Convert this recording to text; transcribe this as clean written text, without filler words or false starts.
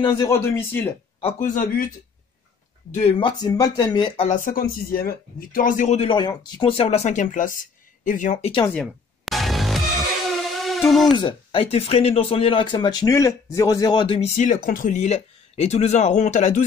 1-0 à domicile à cause d'un but de Maxime Baltamier à la 56e. Victoire 0 de Lorient qui conserve la 5e place. Evian est 15e. Toulouse a été freiné dans son élan avec ce match nul, 0-0 à domicile contre Lille. Les Toulousains remontent à la